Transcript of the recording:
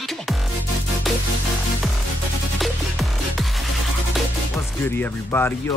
What's goody, everybody? You